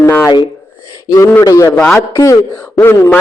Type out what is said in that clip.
நாள். என்னுடைய வாக்கு உன்.